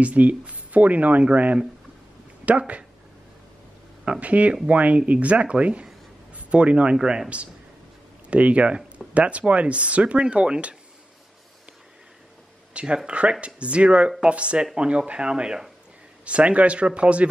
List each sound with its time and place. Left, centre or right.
0.0 s speech: right
4.0 s a man's voice: right
7.0 s a man's voice: centre
8.3 s speech: right
12.7 s speech: right